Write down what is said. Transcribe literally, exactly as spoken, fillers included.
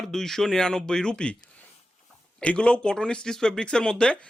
দুইশো নিরানব্বই রুপি। এগুলোও কটন স্টিচ ফেব্রিক্সের মধ্যে।